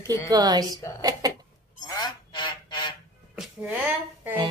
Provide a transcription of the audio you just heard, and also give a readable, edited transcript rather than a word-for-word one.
কি কস? হ্যাঁ।